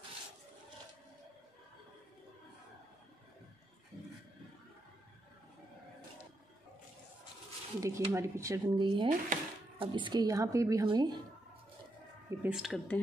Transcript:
देखिए हमारी पिक्चर बन गई है। अब इसके यहाँ पे भी हमें ये पेस्ट करते हैं।